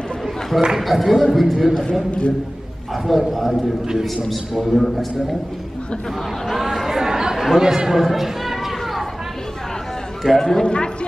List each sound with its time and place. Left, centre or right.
0.7 s a man's voice: centre
2.0 s speech: left
3.1 s a man's voice: centre
4.6 s a man's voice: centre
6.4 s chatter: centre
10.2 s speech: centre
10.6 s speech: left